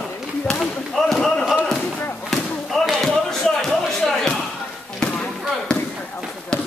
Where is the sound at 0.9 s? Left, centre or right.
Centre.